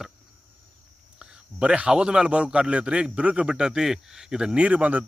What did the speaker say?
ಬರೀ ಹವದ ಮೇಲೆ ಬರೋ ಕಡ್ಲೈತ್ರಿ, ಬಿರುಕು ಬಿಟ್ಟತಿ. ಇದು ನೀರು ಬಂದ.